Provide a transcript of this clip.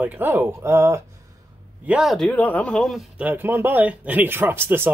Like, oh, yeah, dude, I'm home. Come on by. And he drops this